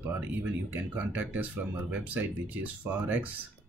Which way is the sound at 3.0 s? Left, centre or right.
Right.